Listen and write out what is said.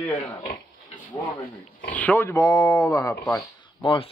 Bom, meu amigo. Show de bola, rapaz. Mostra.